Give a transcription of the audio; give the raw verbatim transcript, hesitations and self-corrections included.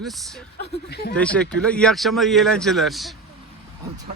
Teşekkürler. İyi akşamlar, iyi eğlenceler.